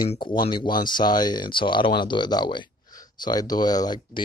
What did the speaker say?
Only one side, and so I don't want to do it that way. So I do it like